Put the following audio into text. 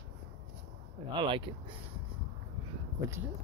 But I like it. But